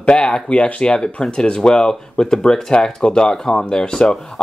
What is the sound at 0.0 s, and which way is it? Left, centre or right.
Speech, left.